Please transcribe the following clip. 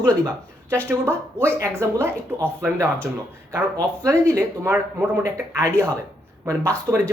দিবা, চেষ্টা করবা ওই এক্সামগুলো একটু অফলাইনে দেওয়ার জন্য, কারণ অফলাইনে দিলে তোমার মোটামুটি একটা আইডিয়া হবে, মানে বাস্তবের যে।